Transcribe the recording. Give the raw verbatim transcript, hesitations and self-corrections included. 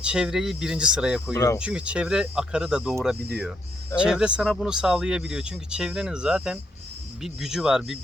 Çevreyi birinci sıraya koyuyorum. Bravo. Çünkü çevre akarı da doğurabiliyor. Evet. Çevre sana bunu sağlayabiliyor. Çünkü çevrenin zaten bir gücü var, bir